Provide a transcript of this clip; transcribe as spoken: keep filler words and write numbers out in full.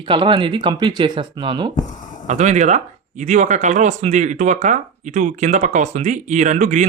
ఈ కలర్ అనేది కంప్లీట్ చేసేస్తున్నాను. అర్థమైంది కదా? ఇది ఒక కలర్ వస్తుంది, ఇటు పక్క ఇటు కింద పక్క వస్తుంది. ఈ రెండు గ్రీన్.